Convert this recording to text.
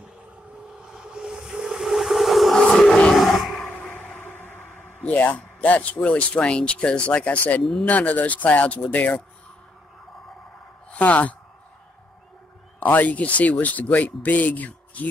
Yeah, that's really strange because, like I said, none of those clouds were there. Huh. All you could see was the great big,